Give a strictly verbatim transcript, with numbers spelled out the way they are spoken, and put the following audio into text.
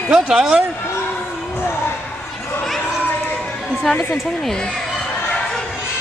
Go, Tyler! He's not as intimidated.